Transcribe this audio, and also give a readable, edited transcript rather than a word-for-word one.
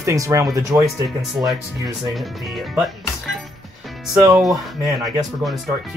Things around with the joystick and select using the buttons. So, man, I guess we're going to start